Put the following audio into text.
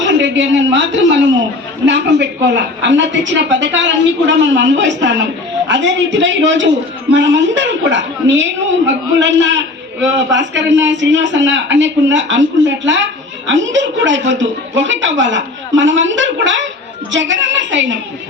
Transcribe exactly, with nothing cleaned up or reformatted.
రెడ్డి అన్నని మాత్రం మనము జ్ఞాపకం పెట్టుకోవాలా. అన్న తెచ్చిన పథకాలన్నీ కూడా మనం అనుభవిస్తున్నాం. అదే రీతిలో ఈరోజు మనమందరం కూడా, నేను, మక్బులన్న, భాస్కర్ అన్న, శ్రీనివాస్ అన్న అనేకున్న అనుకున్నట్ల అందరూ కూడా అయిపోతూ ఒకటవ్వాలా. మనమందరూ కూడా జగనన్న సైన్యం.